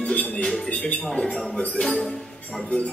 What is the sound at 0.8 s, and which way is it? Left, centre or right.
Speech, left.